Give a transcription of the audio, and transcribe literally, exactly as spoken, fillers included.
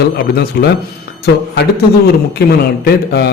அப்படி தான் சொல்லுவேன். ஸோ அடுத்தது ஒரு முக்கியமான அப்டேட்.